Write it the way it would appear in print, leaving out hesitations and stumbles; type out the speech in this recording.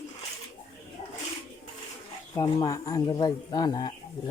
Kama angirba dona.